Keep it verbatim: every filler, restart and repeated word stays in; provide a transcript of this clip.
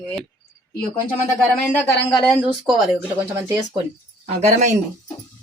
ఇక కొంచెం అంత గరమైందా గరం కాలేదని చూసుకోవాలి. ఇట్లా కొంచెం అంత వేసుకొని. ఆ, గరమైంది.